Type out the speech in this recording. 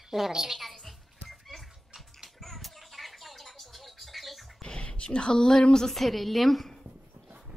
Merhaba. Şimdi halılarımızı serelim.